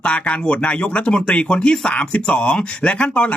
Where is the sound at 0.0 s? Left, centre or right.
Left.